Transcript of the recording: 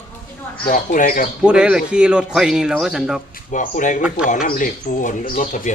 บอกผู้ใดกับ ผู้ใดล่ะขี่รถข่อยนี่แหล้วว่าซั่นดอก บอกผู้ใดก็ไม่ผู้เอาน้ำเลขปูรถทะเบียน